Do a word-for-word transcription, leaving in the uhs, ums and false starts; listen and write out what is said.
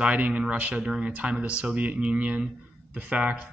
Residing in Russia during a time of the Soviet Union, the fact.